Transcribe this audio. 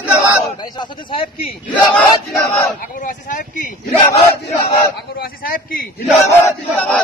সাহেব কি? আকবর ওয়াসি সাহেব কি? আকবর ওয়াসি সাহেব কি?